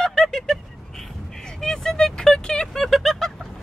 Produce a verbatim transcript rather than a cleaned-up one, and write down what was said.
He's in the cookie.